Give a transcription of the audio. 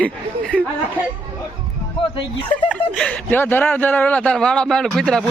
જો ધરાર ધરાર ઓલા તારા વાળા માં કૂતરા.